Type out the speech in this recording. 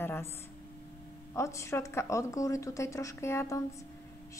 Teraz od środka, od góry tutaj troszkę jadąc.